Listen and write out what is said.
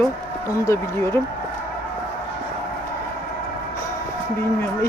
Onu da biliyorum. Bilmiyorum.